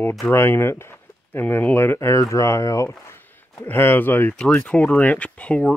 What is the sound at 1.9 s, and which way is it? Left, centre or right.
Speech, left.